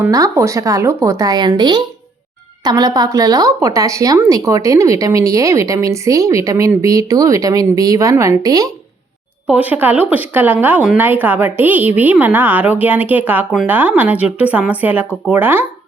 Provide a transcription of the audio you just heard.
ఉన్న పోషకాలు పోతాయండి. తమలపాకులలో potassium, nicotine, vitamin A, vitamin C, vitamin B2, vitamin B1 వంటి పోషకాలు పుష్కలంగా ఉన్నాయి కాబట్టి ఇవి మన ఆరోగ్యానికే కాకుండా మన జుట్టు సమస్యలకు కూడా.